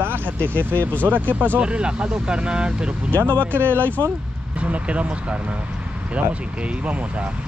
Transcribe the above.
Relájate, jefe. Pues ahora, ¿qué pasó? Estoy relajado, carnal, pero pues ¿Ya no va a querer el iPhone? Eso no quedamos, carnal. Quedamos en que íbamos a...